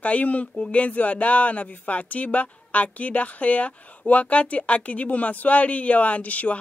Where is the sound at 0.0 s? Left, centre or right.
Left.